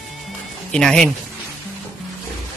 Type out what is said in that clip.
Inahin.